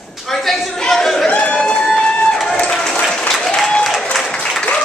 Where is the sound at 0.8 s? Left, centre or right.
Centre.